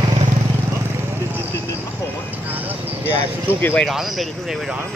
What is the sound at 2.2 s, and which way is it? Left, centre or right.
Vehicle, right.